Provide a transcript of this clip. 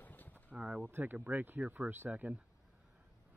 All right, we'll take a break here for a second.